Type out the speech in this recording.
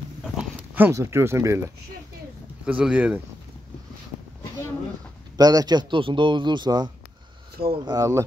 Hamısını görsən belə. Qızıl yerin. Bərəkətli olsun, doğuzdursan. Sağ ol. Allah.